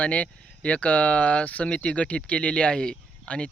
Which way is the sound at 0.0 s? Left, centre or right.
Left.